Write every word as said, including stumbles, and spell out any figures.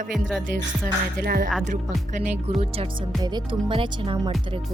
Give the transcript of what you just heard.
ರಾಘವೇಂದ್ರ ದೇವಸ್ಥಾನ ಇದೆಯಲ್ಲ, ಅದ್ರ ಪಕ್ಕನೇ ಗುರು ಚಾಟ್ಸ್ ಅಂತ ಇದೆ. ತುಂಬಾ ಚೆನ್ನಾಗಿ ಮಾಡ್ತಾರೆ.